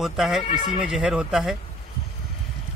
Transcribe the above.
होता है, इसी में जहर होता है।